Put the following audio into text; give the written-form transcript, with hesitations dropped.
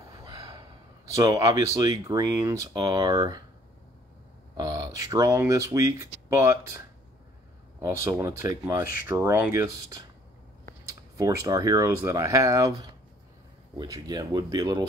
So obviously greens are strong this week, but also want to take my strongest 4-star heroes that I have, which again would be a little